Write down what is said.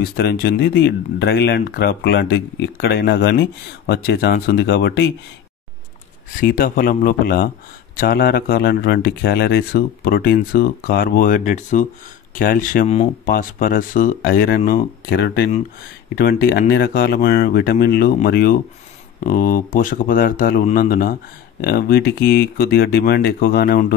విస్తరించింది. ఇది dry land crop లాంటి ఎక్కడైనా కానీ వచ్చే ఛాన్స్ ఉంది. కాబట్టి సీతాఫలం లోపల చాలా రకాలైనటువంటి calories, proteins, carbohydrates, calcium, phosphorus, iron, keratin ఇటువంటి అన్ని రకాలమైన విటమిన్లు మరియు పోషక పదార్థాలు ఉన్నందున వీటికి కొద్దిగా డిమాండ్ ఎక్కువగానే ఉంటుంది.